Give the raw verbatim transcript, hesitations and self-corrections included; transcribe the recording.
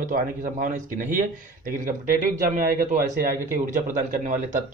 तो आने की संभावना इसकी नहीं है, लेकिन कॉम्पिटेटिव एग्जाम में आएगा तो ऐसे आएगा कि ऊर्जा प्रदान करने वाले तत्व।